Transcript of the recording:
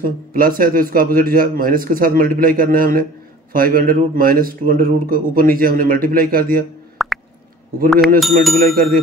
Plus है तो इसका अपोजिट जो है माइनस के साथ मल्टीप्लाई करना है हमने। 5 under root minus 2 under root को ऊपर नीचे हमने मल्टीप्लाई कर दिया, ऊपर भी हमने इसको मल्टीप्लाई कर दिया।